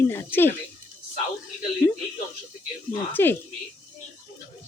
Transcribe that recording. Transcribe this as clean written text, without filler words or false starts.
নাচে? সাউথ ইটালির এই অংশ থেকে মা নাচে? ও মেয়ে নিখোঁজ হয়েছে।